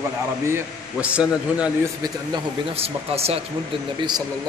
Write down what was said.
العربية، والسند هنا ليثبت أنه بنفس مقاسات مد النبي صلى الله.